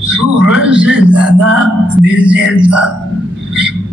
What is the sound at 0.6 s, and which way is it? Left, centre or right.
Speech, centre.